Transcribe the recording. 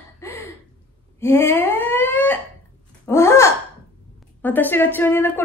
わあ、私が中2の頃。